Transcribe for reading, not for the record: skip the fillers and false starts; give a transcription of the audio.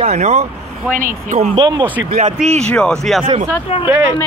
¿No? Buenísimo. Con bombos y platillos y hacemos. Nosotros.